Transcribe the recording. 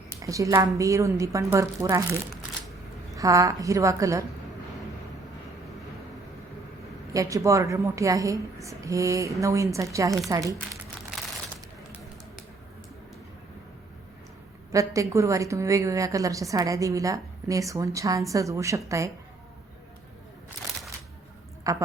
याची लांबी रुंदी पण भरपूर आहे. हा हिरवा कलर, याची बॉर्डर मोठी आहे. हे 9 इंचाची आहे साडी. प्रत्येक गुरुवारी तुम्ही वेगवेगळ्या कलरच्या साड्या देवीला नेसवून छान सजवू शकताय.